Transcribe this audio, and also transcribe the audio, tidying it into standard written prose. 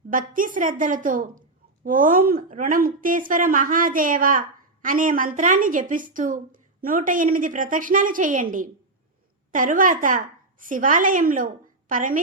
భక్తి శ్రద్ధలతో ఓం రుణముక్తేశ్వర మహాదేవ అనే మంత్రాన్ని జపిస్తూ 108 ప్రదక్షిణాలు చేయండి. తరువాత శివాలయంలో.